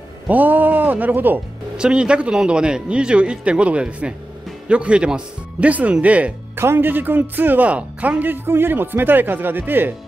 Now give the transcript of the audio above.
あー、なるほど。ちなみにダクトの温度はね、21.5度ぐらいですね。よく冷えてます。ですんで、観劇くん2は観劇くんよりも冷たい風が出て、